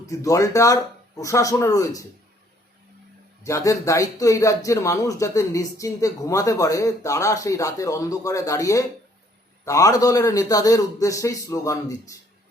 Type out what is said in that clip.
দলটার প্রশাসনে রয়েছে, যাদের দায়িত্ব এই রাজ্যের মানুষ যাতে নিশ্চিন্তে ঘুমাতে পারে, তারা সেই রাতের অন্ধকারে দাঁড়িয়ে তার দলের নেতাদের উদ্দেশ্যেই স্লোগান দিচ্ছে।